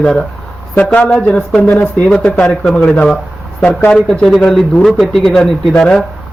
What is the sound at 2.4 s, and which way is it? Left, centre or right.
Speech, centre.